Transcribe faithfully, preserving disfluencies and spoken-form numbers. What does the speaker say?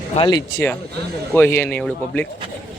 ખાલી જ છે, કોઈ છે નહીં એવડું પબ્લિક.